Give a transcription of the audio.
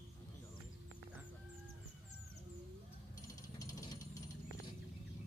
(no speech)